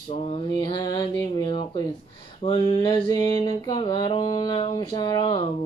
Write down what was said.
الصالحات بالقسط والذين كفروا لهم شراب.